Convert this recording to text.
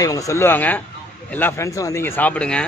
இவங்க சொல்லுவாங்க. எல்லா ஃப்ரெண்ட்ஸும் வந்து இங்கே சாப்பிடுங்க.